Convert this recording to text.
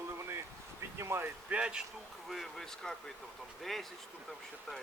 Коли вони піднімають 5 штук, вискакують, там 10 штук там считають.